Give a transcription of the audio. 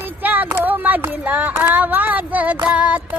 गोमाजीला आवाज जातो.